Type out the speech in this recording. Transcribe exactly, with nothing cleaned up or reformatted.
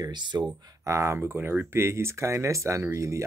So um, we're gonna repay his kindness and really.